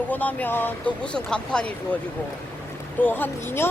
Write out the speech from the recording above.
그러고 나면 또 무슨 간판이 주어지고 또 한 2년?